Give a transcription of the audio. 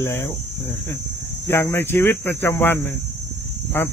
แล้ว อย่างในชีวิตประจำวัน บาง